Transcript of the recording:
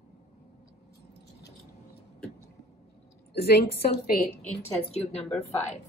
Zinc sulfate in test tube number 5.